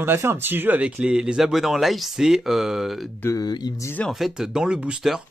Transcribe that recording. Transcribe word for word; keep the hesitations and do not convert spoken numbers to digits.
On a fait un petit jeu avec les, les abonnés en live, c'est euh, de, il me disait en fait dans le booster.